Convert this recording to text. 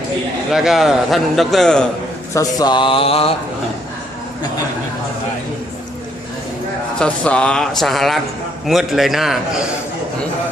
แล้วก็ท่านดรสสสหรัฐมืดเลยหน้า